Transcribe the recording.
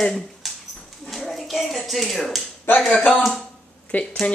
I already gave it to you. Becca, come. Okay, turn.